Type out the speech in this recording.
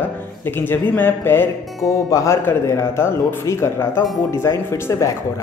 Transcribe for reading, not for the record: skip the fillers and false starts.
लेकिन जब भी मैं पैर को बाहर कर दे रहा था, लोड फ्री कर रहा था, वो डिज़ाइन फिर से बैक हो रहा।